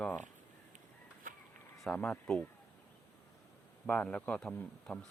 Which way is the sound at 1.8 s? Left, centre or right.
Centre.